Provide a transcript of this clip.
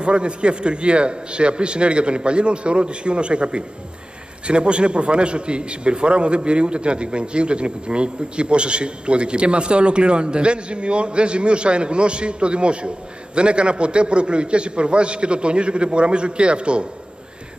Αφορά την ηθική αυτουργία σε απλή συνέργεια των υπαλλήλων, θεωρώ ότι ισχύουν όσα είχα πει. Συνεπώς, είναι προφανές ότι η συμπεριφορά μου δεν πληρεί ούτε την αντικειμενική ούτε την υποκειμενική υπόσταση του αδικήματος. Και με αυτό ολοκληρώνεται. Δεν ζημίωσα εν γνώση το δημόσιο. Δεν έκανα ποτέ προεκλογικές υπερβάσεις και το τονίζω και το υπογραμμίζω και αυτό.